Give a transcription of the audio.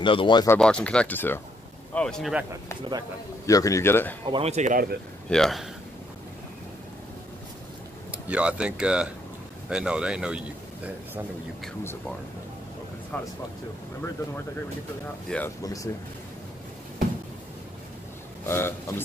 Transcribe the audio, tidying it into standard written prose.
No, the Wi-Fi box I'm connected to. Oh, it's in your backpack. It's in the backpack. Yo, can you get it? Oh, why don't we take it out of it? Yeah. Yo, I think, hey, no, there ain't no, it's not no Yakuza bar. Okay, it's hot as fuck, too. Remember, it doesn't work that great when it gets really hot? Yeah, let me see. I'm just